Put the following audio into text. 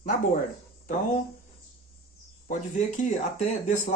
na borda. Então, pode ver que até desse lado.